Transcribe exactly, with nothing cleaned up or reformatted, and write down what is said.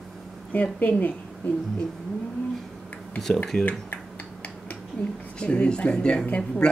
还有 pain eh, pain pain. This side okay, right? So it's like that. Careful. Blood.